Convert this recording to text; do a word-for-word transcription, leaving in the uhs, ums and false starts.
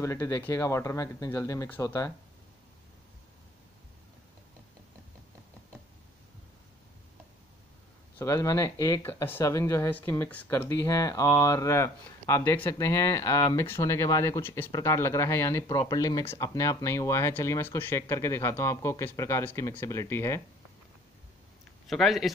देखिएगा वाटर में कितनी जल्दी मिक्स होता है। सो गाइस, मैंने एक सर्विंग जो है इसकी मिक्स कर दी है और आप देख सकते हैं मिक्स होने के बाद ये कुछ इस प्रकार लग रहा है, यानी प्रॉपरली मिक्स अपने आप नहीं हुआ है। चलिए मैं इसको शेक करके दिखाता हूँ आपको किस प्रकार इसकी मिक्सेबिलिटी है। सो गाइस, इस